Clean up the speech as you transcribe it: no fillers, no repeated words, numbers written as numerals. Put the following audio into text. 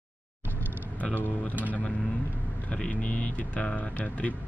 Halo teman-teman, hari ini kita ada trip.